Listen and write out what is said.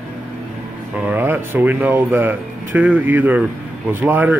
All right, so we know that 2 either was lighter